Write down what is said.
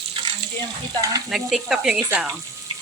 Hindi ang kita. Nag-TikTok yung isa, oh.